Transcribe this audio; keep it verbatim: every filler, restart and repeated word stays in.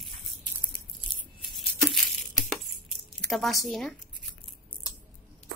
Kita basuh ini.